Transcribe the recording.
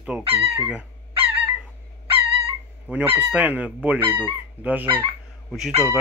Толку нифига. У него постоянно боли идут. Даже учитывая